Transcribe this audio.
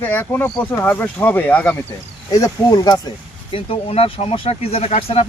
এখনো প্রচুর হারভেস্ট হবে আগামীতে, এই যে ফুল গাছে। কিন্তু ওনার সমস্যা কি যেন কাটছেন আপনি?